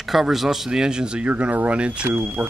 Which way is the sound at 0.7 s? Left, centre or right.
Centre.